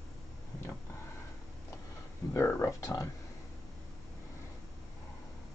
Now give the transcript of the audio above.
Yep. Very rough time.